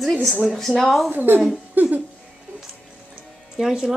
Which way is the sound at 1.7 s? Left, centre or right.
Right.